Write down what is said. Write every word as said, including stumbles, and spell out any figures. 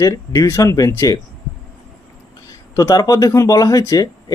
Division বেঞ্চে। তো তারপর দেখুন বলা হয়েছে।